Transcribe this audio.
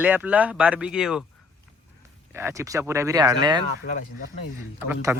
आपला बार्बी घेऊ चिप्सा पुऱ्या बिऱ्या आणल्या. आपला भाषण नाही. आपला.